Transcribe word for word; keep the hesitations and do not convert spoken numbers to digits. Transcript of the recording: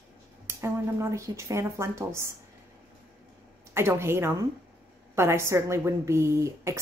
I learned I'm not a huge fan of lentils. I don't hate them, but I certainly wouldn't be